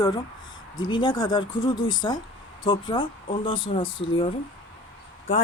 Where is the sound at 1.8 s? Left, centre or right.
Left.